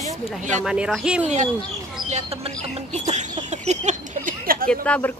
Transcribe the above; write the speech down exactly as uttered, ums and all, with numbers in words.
Bismillahirrahmanirrahim. Lihat, lihat teman-teman kita. Kita.